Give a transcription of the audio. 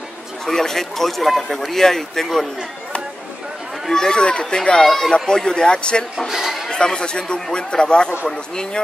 Soy el head coach de la categoría y tengo el privilegio de que tenga el apoyo de Axel. Estamos haciendo un buen trabajo con los niños.